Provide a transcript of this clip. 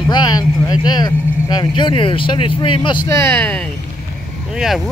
Brian right there, driving Junior 73 Mustang. And we got